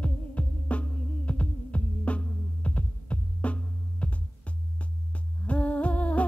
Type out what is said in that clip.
(no speech)